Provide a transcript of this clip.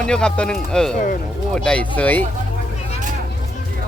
อยู่ครับตัวหนึ่งเออโอ้ได้เสย